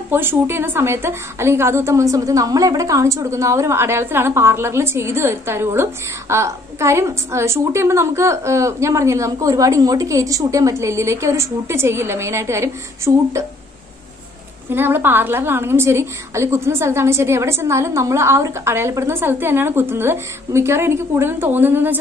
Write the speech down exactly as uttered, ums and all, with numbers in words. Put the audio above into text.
പോയി ഷൂട്ട് ചെയ്യുന്ന സമയത്ത് അല്ലെങ്കിൽ കാത് കുത്താൻ പോകുന്ന സമയത്ത് നമ്മളെവിടെ കാണിച്ചു കൊടുക്കുന്ന ആ ഒരു അടയാളത്തിലാണ് പാർലറിൽ ചെയ്ത് തരുള്ളൂ. കാര്യം ഷൂട്ട് ചെയ്യുമ്പോൾ നമുക്ക്, ഞാൻ പറഞ്ഞില്ല, നമുക്ക് ഒരുപാട് ഇങ്ങോട്ട് കയറ്റി ഷൂട്ട് ചെയ്യാൻ പറ്റില്ല, എല്ലിലേക്ക് അവർ ഷൂട്ട് ചെയ്യില്ല മെയിനായിട്ട് കാര്യം ഷൂട്ട്. പിന്നെ നമ്മൾ പാർലറിലാണെങ്കിലും ശരി, അല്ലെങ്കിൽ കുത്തുന്ന സ്ഥലത്താണെങ്കിലും ശരി, എവിടെ ചെന്നാലും നമ്മൾ ആ ഒരു അടയാളപ്പെടുന്ന സ്ഥലത്ത് തന്നെയാണ് കുത്തുന്നത്. മിക്കവാറും എനിക്ക് കൂടുതലും തോന്നുന്നതെന്ന് വെച്ചാൽ.